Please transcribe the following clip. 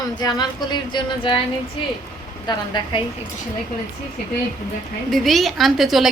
যে আনারকলির জন্য যা এনেছি, দাঁড়ান দেখাই, একটু সেলাই করেছি সেটাই একটু দেখাই। দিদি আনতে চলে।